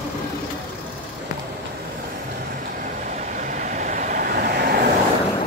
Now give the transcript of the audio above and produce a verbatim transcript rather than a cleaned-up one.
(no speech)